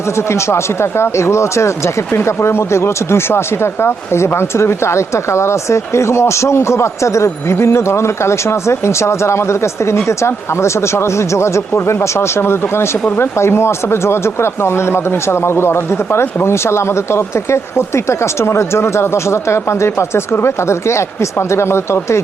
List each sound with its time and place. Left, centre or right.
0.2 s speech: left